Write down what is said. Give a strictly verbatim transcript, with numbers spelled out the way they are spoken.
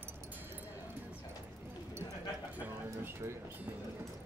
So I go straight or straight.